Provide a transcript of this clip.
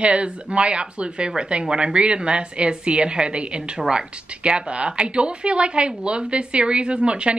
Because my absolute favorite thing when I'm reading this is seeing how they interact together. I don't feel like I love this series as much